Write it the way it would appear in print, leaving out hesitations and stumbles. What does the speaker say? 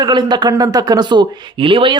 ಗಳಿಂದ ಕಂಡಂತ ಕನಸು ಇಳಿ.